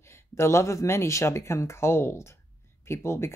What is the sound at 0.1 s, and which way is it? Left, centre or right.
Speech, left.